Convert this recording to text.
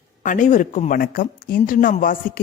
அனைவருக்கும் வணக்கம். இன்று நாம் வாசிக்க